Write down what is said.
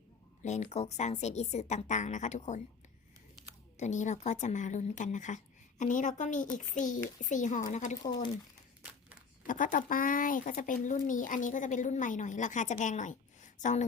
เรนโกกซังเซนอิสึต่างๆนะคะ ทุกคน ตัวนี้เราก็จะมาลุ้นกันนะคะ อันนี้เราก็มีอีก4ห่อนะคะ ทุกคน แล้วก็ต่อไปก็จะเป็นรุ่นนี้ อันนี้ก็จะเป็นรุ่นใหม่หน่อย ราคาจะแพงหน่อยซองหนึ่ง